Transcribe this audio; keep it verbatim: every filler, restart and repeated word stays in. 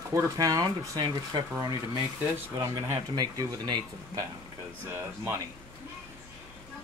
Quarter pound of sandwich pepperoni to make this, but I'm gonna have to make do with an eighth of a pound 'cause, uh, money.